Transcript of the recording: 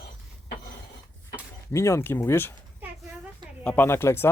Minionki mówisz? Tak, nowa seria. A pana Kleksa?